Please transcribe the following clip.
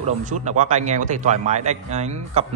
Đồng chút là các anh em có thể thoải mái đánh cặp.